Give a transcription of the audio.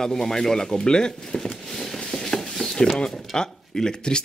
Να δούμε άμα είναι όλα κομπλέ. Και πάμε. Α, ηλεκτρίστη.